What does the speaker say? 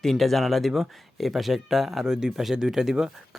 তিনটা জানালা দিব, এই পাশে একটা আর ওই দুই পাশে দুইটা দিব।